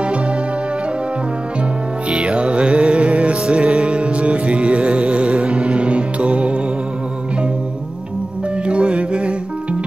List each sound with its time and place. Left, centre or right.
2.0 s music: centre
3.0 s music: right
5.3 s music: centre
8.6 s music: centre